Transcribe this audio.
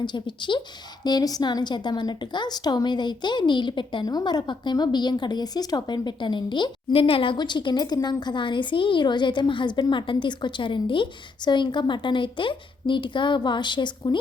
చేపించి నేను స్నానం చేద్దాం అన్నట్టుగా స్టవ్ మీద అయితే నీళ్లు పెట్టాను. మరో పక్క ఏమో బియ్యం కడిగేసి స్టవ్ పైన పెట్టానండి. నిన్న ఎలాగో చికెనే తిన్నాం కదా అనేసి ఈ రోజు అయితే మా హస్బెండ్ మటన్ తీసుకొచ్చారండి. సో ఇంకా మటన్ అయితే నీట్గా వాష్ చేసుకుని.